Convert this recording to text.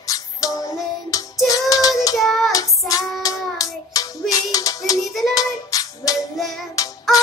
Falling to the dark side. We the need the light, will live.